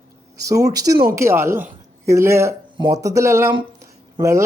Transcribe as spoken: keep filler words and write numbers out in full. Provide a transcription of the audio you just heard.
സൂക്ഷിച്ചു നോക്കിയാൽ ഇതിൽ മൊത്തത്തിലെല്ലാം വെള്ള.